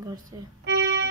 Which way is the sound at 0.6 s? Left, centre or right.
Right.